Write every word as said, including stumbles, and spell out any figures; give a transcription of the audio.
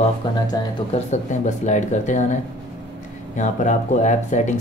Of करना चाहें तो कर सकते हैं, बस स्लाइड करते जाना है। यहाँ पर आपको ऐप सेटिंग्स।